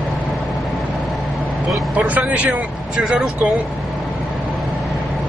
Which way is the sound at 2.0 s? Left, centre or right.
Centre.